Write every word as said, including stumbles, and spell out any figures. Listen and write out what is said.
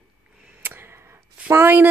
Finally.